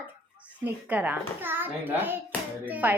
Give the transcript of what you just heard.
స్నిక్కరా? అయిందా? Very.